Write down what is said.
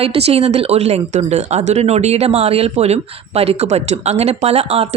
Fight ചെയ്യുന്നതിൽ ഒരു length ഉണ്ട്. അതൊരു നൊടിയിടെ മാറിയാൽ പോലും പരിക്ക് പറ്റും. അങ്ങനെ പല ആർട്ട്.